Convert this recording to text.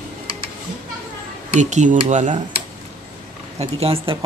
ये कीबोर्ड वाला अधिकांशतः।